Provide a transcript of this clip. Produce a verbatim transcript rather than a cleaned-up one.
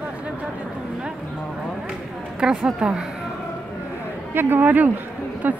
Красота. Я говорю, тут.